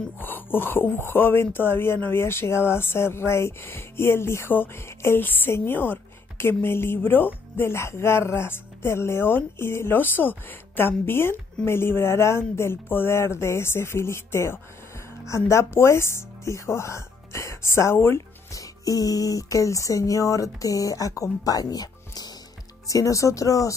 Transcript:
Un joven todavía no había llegado a ser rey, y él dijo: el Señor que me libró de las garras del león y del oso, también me librarán del poder de ese filisteo. Anda pues, dijo Saúl, y que el Señor te acompañe. Si nosotros